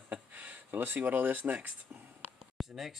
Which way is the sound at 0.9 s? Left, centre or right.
Right.